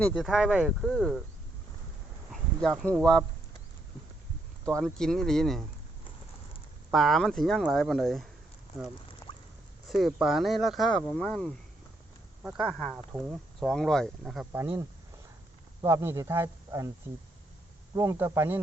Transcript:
นี่จะถ่ายไว้คือ อยากรู้ว่า ตอนกินอีหลีนี่ ปลามันสิยังหลายปานใดครับ ซื้อปลาในราคาประมาณ ราคา 5 ถุง 200 นะครับ ปลานิล รอบนี้สิถ่าย อันสิลงแต่ปลานิล